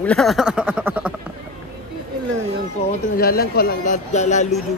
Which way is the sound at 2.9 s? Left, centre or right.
Left.